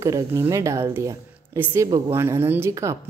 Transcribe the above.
कर अग्नि में डाल दिया। इससे भगवान अनंत जी का।